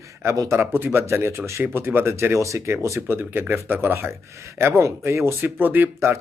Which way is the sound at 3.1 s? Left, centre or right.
Right.